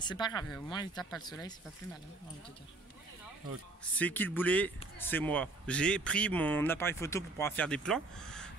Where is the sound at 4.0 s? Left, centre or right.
Centre.